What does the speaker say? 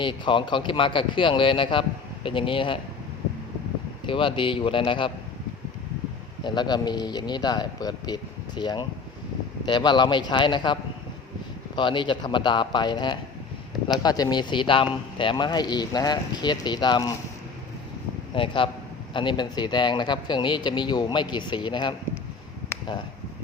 นี่ของที่มากับเครื่องเลยนะครับ เป็นอย่างนี้นะฮะ ถือว่าดีอยู่เลยนะครับ เนี่ยแล้วก็มีอย่างนี้ได้เปิดปิดเสียง แต่ว่าเราไม่ใช้นะครับ เพราะอันนี้จะธรรมดาไปนะฮะ แล้วก็จะมีสีดำแถมมาให้อีกนะฮะ เคสสีดำนะครับ อันนี้เป็นสีแดงนะครับ เครื่องนี้จะมีอยู่ไม่กี่สีนะครับ